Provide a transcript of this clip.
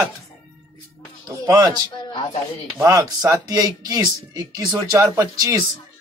तो 5 भाग 7 21, 21 और 4 25।